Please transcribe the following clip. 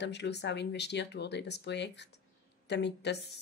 Am Schluss auch investiert wurde in das Projekt, damit das